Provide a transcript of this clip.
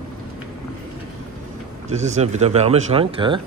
Das ist dann wieder Wärmeschrank, hä?